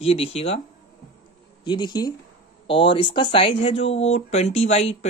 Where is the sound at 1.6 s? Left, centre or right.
Centre.